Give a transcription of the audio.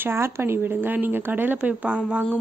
Share பண்ணி விடுங்க. நீங்கள் கடையில் போய் வாங்கும்.